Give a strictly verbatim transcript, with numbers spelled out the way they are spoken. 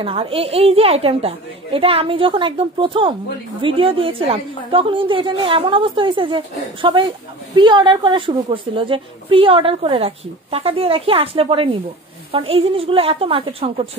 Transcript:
না। আর এই যে আইটেমটা, এটা আমি যখন একদম প্রথম ভিডিও দিয়েছিলাম তখন কিন্তু এটা নিয়ে এমন অবস্থা হয়েছে যে সবাই প্রি অর্ডার করা শুরু করছিল যে প্রি অর্ডার করে রাখি, টাকা দিয়ে রাখি, আসলে পরে নিব, কারণ এই জিনিসগুলো এত মার্কেট সংকট ছিল।